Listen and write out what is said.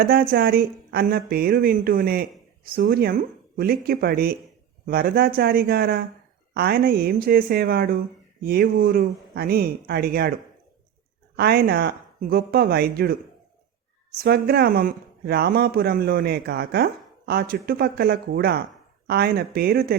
వరదాచారి అన్న పేరు వింటూనే సూర్యం ఉలిక్కిపడి, వరదాచారిగారా? ఆయన ఏం చేసేవాడు? ఏ ఊరు అని అడిగాడు. ఆయన గొప్ప వైద్యుడు. స్వగ్రామం రామాపురంలోనే కాక ఆ చుట్టుపక్కల కూడా ఆయన పేరు.